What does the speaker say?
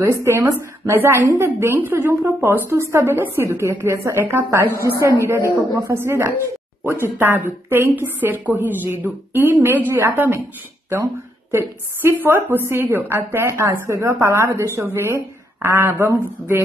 Dois temas, mas ainda dentro de um propósito estabelecido, que a criança é capaz de discernir ali com alguma facilidade. O ditado tem que ser corrigido imediatamente. Então, se for possível, até... Ah, escreveu a palavra, deixa eu ver. Ah, vamos ver.